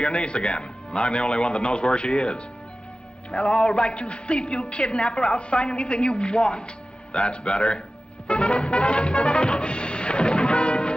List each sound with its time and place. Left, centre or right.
0.0 s a woman's voice: left
8.3 s music: left